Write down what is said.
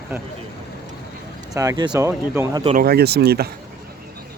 자, 계속 이동하도록 하겠습니다.